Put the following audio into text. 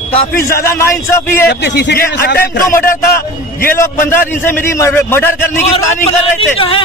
काफी ज्यादा नाइंसाफी है। ये attempt to murder था। ये लोग 15 दिन से मेरी मर्डर करने की प्लानिंग कर रहे थे।